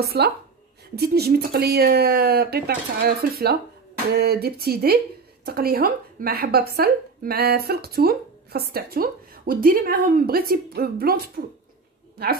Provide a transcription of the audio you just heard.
بصله، انت تنجمي تقلي قطع تاع فلفله des petits dés، تقليهم مع حبه بصل مع فلق توم، فص تاع توم، وديري معاهم بغيتي blanc.